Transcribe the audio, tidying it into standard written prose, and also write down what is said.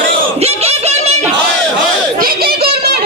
JK government, JK government.